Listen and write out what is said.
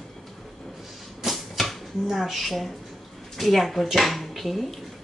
Nasze jagodzianki.